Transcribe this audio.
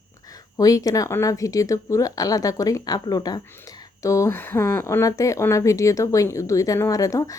ᱦᱩᱭ ᱠᱟᱱᱟ, ᱚᱱᱟ ᱵᱷᱤᱰᱤᱭᱳ ᱫᱚ ᱯᱩᱨᱟᱹ ᱟᱞᱟᱫᱟ ᱠᱚᱨᱮᱧ ᱟᱯᱞᱳᱰᱟ᱾ ᱛᱚ ᱚᱱᱟᱛᱮ ᱚᱱᱟ ᱵᱷᱤᱰᱤᱭᱳ ᱫᱚ ᱵᱟᱹᱧ ᱩᱫᱩᱜ ᱮᱫᱟ ᱱᱚᱣᱟ ᱨᱮᱫᱚ᱾